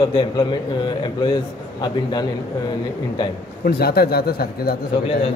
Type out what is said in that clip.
Of the employers are been done in time. पूण जाता जाता सारकें जाता. सगळें.